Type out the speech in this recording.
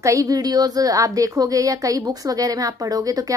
कई वीडियोस आप देखोगे या कई बुक्स वगैरह में आप पढ़ोगे तो क्या